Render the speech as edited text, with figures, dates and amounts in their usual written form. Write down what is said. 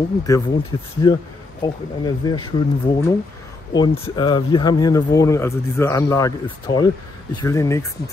Der wohnt jetzt hier auch in einer sehr schönen Wohnung. Und wir haben hier eine Wohnung, also diese Anlage ist toll. Ich will den nächsten